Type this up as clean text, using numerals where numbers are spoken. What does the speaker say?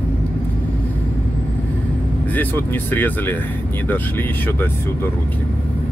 Здесь вот не срезали, не дошли еще до сюда руки.